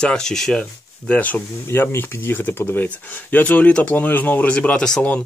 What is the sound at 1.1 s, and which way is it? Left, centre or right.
Speech, left.